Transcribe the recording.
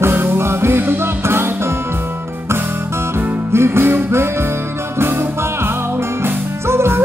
Foi o lamento da gaita que viu bem dentro do mal.